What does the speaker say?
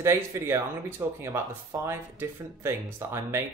Today's video, I'm going to be talking about the 5 different things that I made